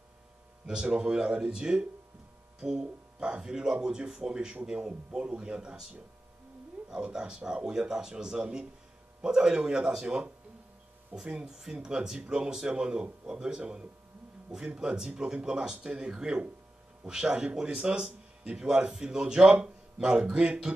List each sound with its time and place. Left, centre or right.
0.7 s speech: centre
11.1 s speech: right
11.4 s speech: centre